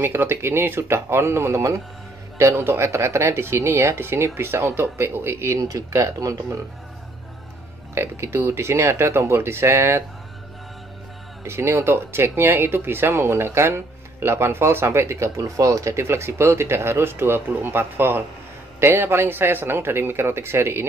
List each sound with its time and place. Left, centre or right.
0.0 s speech: right
7.9 s speech: right
11.4 s speech: right